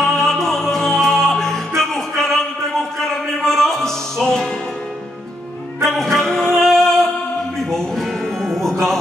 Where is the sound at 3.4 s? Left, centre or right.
Centre.